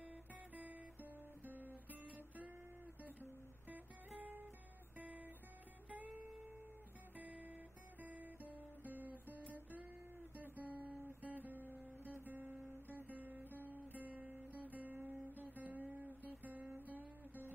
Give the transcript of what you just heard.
(no speech)